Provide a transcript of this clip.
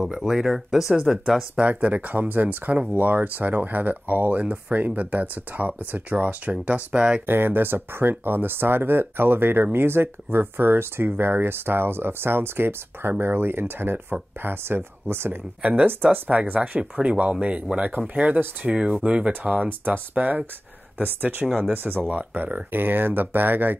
Little bit later. This is the dust bag that it comes in. It's kind of large, so I don't have it all in the frame, but that's a top, it's a drawstring dust bag, and there's a print on the side of it. Elevator music refers to various styles of soundscapes primarily intended for passive listening. And this dust bag is actually pretty well made. When I compare this to Louis Vuitton's dust bags, the stitching on this is a lot better. And the bag I